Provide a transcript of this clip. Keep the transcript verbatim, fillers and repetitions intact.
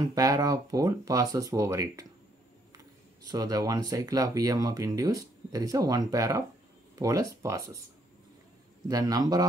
Pair of pole passes over it. So the one cycle of E M F induced, there is a one pair of poles passes. The number